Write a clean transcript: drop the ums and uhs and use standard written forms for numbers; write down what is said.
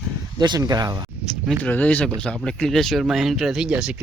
દર્શન કરાવવા. મિત્રો, જોઈ શકો છો, આપણે કિલેશ્વરમાં એન્ટર થઈ ગયા છે.